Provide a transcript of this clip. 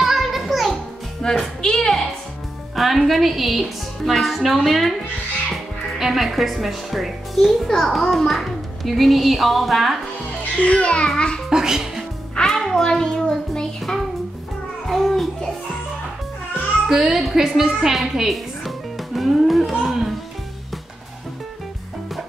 On the plate. Let's eat it. I'm gonna eat my snowman and my Christmas tree. These are all mine. You're gonna eat all that? Yeah. Okay. I want to eat with my hands. I eat this. Good Christmas pancakes. Mm-mm.